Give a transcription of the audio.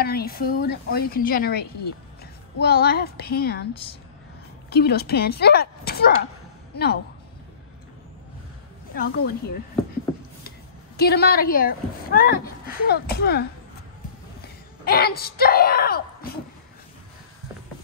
Any food, or you can generate heat. Well, I have pants. Give me those pants. No. I'll go in here. Get him out of here. And stay out!